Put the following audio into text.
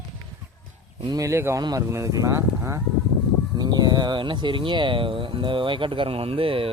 உண்மையிலேயே கவனமாக இருக்கணும் இதுக்கெல்லாம். நீங்கள் என்ன செய்கிறீங்க, இந்த வயக்காட்டுக்காரங்க வந்து.